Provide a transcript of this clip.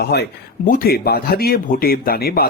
হয়। বুথে বাধা দিয়ে ভোটে দানে বাধা।